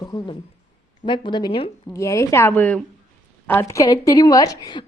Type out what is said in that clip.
Oldum. Bak, bu da benim diğer hesabım. Alt karakterim var.